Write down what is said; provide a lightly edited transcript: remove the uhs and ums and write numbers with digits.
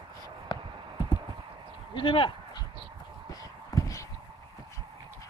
Видиме.